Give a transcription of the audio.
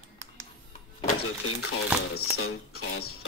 There's a thing called a sunk cost.